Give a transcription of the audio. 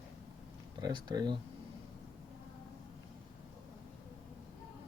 Пристрою.